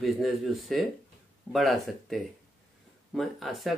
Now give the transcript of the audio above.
Business भी उससे बढ़ा सकते हैं। मैं आशा।